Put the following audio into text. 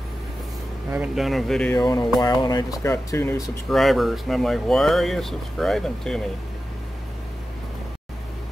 I haven't done a video in a while, and I just got two new subscribers, and I'm like, why are you subscribing to me?